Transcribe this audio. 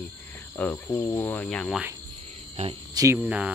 Ở khu nhà ngoài. Đấy, chim là.